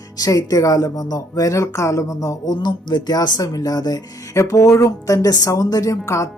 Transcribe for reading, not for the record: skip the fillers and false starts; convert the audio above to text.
ശൈത്യകാലമെന്നോ വേനൽക്കാലമെന്നോ ഒന്നും വ്യത്യാസമില്ലാതെ എപ്പോഴും തന്റെ സൗന്ദര്യം.